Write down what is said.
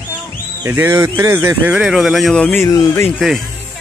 El día de hoy, 3 de febrero del año 2020.